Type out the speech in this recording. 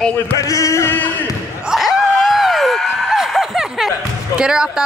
Always ready. Get her off that.